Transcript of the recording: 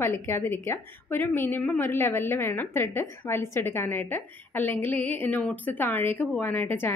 വലിക്കാതിരിക്കുക. ഒരു മിനിമം ഒരു ലെവലിൽ വേണം ത്രെഡ് വലിച്ചെടുക്കാനായിട്ട്, അല്ലെങ്കിൽ ഈ നോട്ട്സ് താഴേക്ക് പോകാനായിട്ട്.